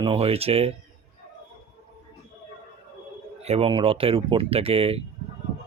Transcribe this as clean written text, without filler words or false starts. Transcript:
হয়েছে এবং রথের উপর থেকে।